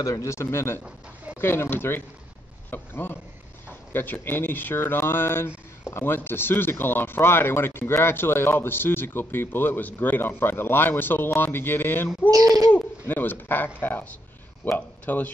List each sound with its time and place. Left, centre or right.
0.0 s speech: left
0.8 s a sound: centre
1.4 s speech: left
12.3 s speech: right
12.7 s speech: left